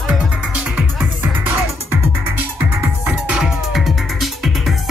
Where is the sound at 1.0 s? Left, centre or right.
Right.